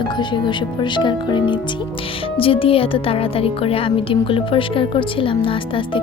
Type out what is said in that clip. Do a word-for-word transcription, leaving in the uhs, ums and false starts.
ঘষে ঘষে পরিষ্কার করে নিচ্ছি। যদিও এত তাড়াতাড়ি করে আমি ডিমগুলো পরিষ্কার করছিলাম না, আস্তে আস্তে।